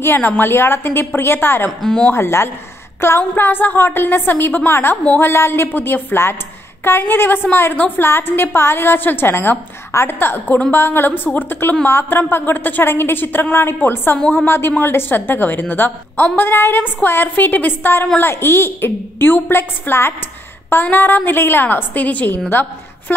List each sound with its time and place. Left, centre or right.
0.0 s a woman's voice: left
1.8 s speech: centre
2.1 s a woman's voice: left
20.7 s a woman's voice: left